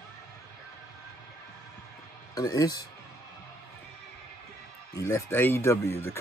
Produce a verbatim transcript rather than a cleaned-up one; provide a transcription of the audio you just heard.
And it is. He left A E W, the